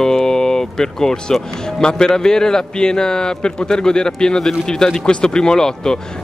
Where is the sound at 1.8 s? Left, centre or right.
Centre.